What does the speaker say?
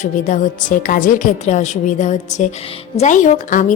অসুবিধা হচ্ছে, কাজের ক্ষেত্রে অসুবিধা হচ্ছে। যাই হোক, আমি।